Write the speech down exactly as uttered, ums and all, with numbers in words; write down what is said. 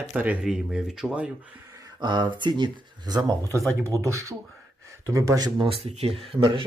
Перегріємо, я відчуваю. А в ці дні замало. То два дні було дощу, то ми бачимо на ті мережі.